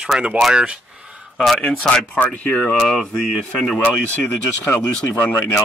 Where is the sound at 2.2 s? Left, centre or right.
Left.